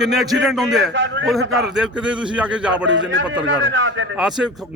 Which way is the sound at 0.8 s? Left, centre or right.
Right.